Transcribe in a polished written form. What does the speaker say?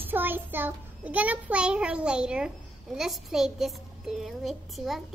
Toy, so we're gonna play her later. And let's play this girl with two of